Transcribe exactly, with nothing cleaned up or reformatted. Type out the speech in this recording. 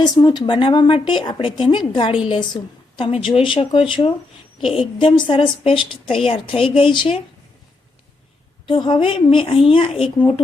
Smooth બનાવવા માટે આપણે તેને ગાળી લેશું. તમે જોઈ શકો છો કે એકદમ સરસ પેસ્ટ તૈયાર થઈ ગઈ છે. તો હવે મેં અહીંયા એક મોટું